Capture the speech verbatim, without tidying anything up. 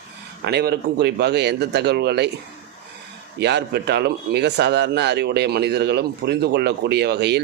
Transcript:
அனைவருக்கும் குறிப்பாக எந்த தகவல்களை யார் பெற்றாலும் மிக சாதாரண அறிவுடைய மனிதர்களும் புரிந்து கொள்ளக்கூடிய வகையில்.